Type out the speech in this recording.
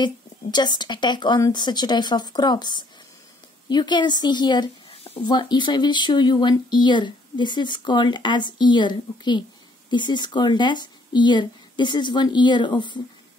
They just attack on such a type of crops. You can see here, if I will show you one ear, this is called as ear. Okay, this is called as ear. This is one ear of.